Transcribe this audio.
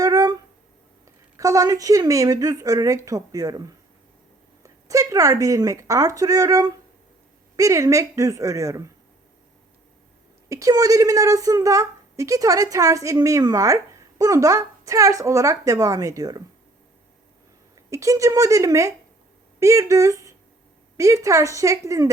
Kalan 3 ilmeğimi düz örerek topluyorum. Tekrar bir ilmek artırıyorum. Bir ilmek düz örüyorum. İki modelimin arasında iki tane ters ilmeğim var. Bunu da ters olarak devam ediyorum. İkinci modelimi bir düz bir ters şeklinde.